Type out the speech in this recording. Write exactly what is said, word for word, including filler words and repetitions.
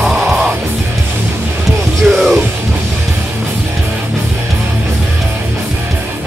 Fuck you!